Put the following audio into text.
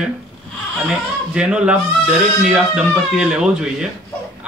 અને જેનો લાભ દરેક નિરાશ દંપતીએ લેવો જોઈએ.